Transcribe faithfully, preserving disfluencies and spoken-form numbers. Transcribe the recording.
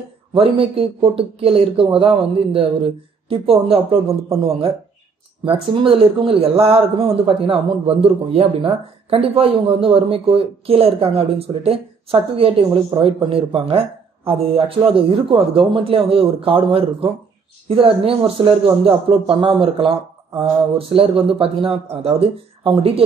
வறுமைக்கு கோட்டுக்கு கீழே இருக்கவங்க தான் வந்து இந்த ஒரு டிப்பை வந்து அப்லோட் வந்து பண்ணுவாங்க. மேக்ஸிமம் இதில் இருக்கவங்களுக்கு எல்லாருக்குமே வந்து பார்த்தீங்கன்னா அமௌண்ட் வந்திருக்கும். ஏன் அப்படின்னா கண்டிப்பாக இவங்க வந்து வறுமை கோ கீழே இருக்காங்க அப்படின்னு சொல்லிட்டு சர்டிஃபிகேட் இவங்களுக்கு ப்ரொவைட் பண்ணியிருப்பாங்க. அது ஆக்சுவலாக அது இருக்கும், அது கவர்மெண்ட்லேயே வந்து ஒரு கார்டு மாதிரி இருக்கும். இதில் நேம் ஒரு சிலருக்கு வந்து அப்லோட் பண்ணாமல் இருக்கலாம். ஒரு சிலருக்கு வந்து பார்த்தீங்கன்னா அதாவது அவங்க டீட்டெயில்.